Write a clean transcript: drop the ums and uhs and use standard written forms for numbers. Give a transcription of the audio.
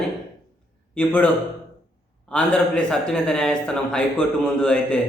ఇప్పుడు ఆంధ్రప్రదేశ్ అత్యున్నత న్యాయస్థానం హైకోర్టు ముందు అయితే.